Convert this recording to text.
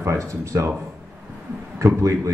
Sacrificed himself completely.